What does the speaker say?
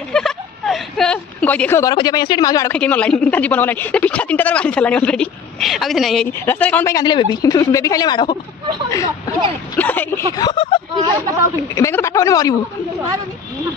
କହିଦିଏ, ଘର ଖୋଜିବା ପାଇଁ ଆସିଛି ଏଠି। ମାଉସୀ ମାଡ଼ ଖାଇକି ମଲାଣି, ତା ଜୀବନ ଗଲାଣି। ସେ ପିଠା ତିନିଟା ତାର ବାହାରି ସାରିଲାଣି ଅଲରେଡ଼ି। ଆଉ କିଛି ନାହିଁ। ଏଇ ରାସ୍ତାରେ କ'ଣ ପାଇଁ କାନ୍ଦିଲେ ବେବି? ବେବି ଖାଇଲେ ମାଡ଼। ବେଗ ତ ପାଠ ପଢି ମରିବୁ।